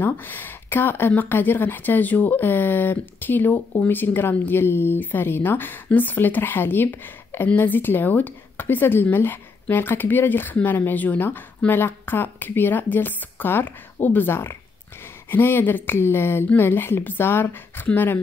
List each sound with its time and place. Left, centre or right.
0.0 s speech: left